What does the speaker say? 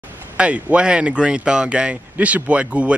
Hey, what happened to Green Thumb Gang? This your boy Goo.